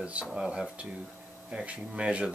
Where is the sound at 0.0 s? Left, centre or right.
Centre.